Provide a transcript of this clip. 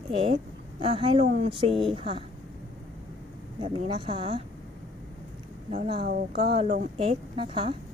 X ให้ลง C ค่ะ แบบนี้นะคะ แล้วเราก็ลง X นะคะ